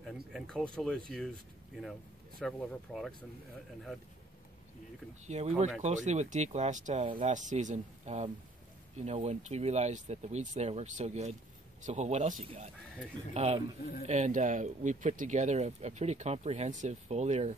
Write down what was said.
And Coastal has used, you know, several of our products and had, you can. Yeah, we worked closely with Deke last season. You know, when we realized that the WeedSlayer worked so good, so well, what else you got? And we put together a pretty comprehensive foliar